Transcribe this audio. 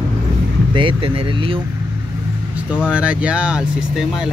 Debe tener el lío. Esto va a dar allá al sistema de la